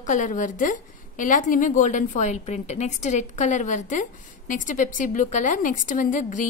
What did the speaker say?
Colour வருது. எல்லாத்துலேயுமே golden foil print. Next red colour வருது. Next Pepsi blue colour. Next வந்து green.